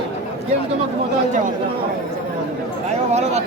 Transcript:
ভালো।